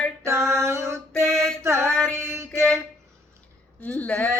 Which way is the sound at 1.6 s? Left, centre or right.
Right.